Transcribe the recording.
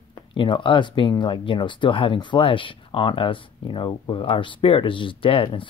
You know, us being like, you know, still having flesh on us, you know, our spirit is just dead. And